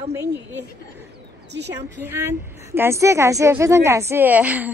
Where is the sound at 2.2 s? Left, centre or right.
Centre.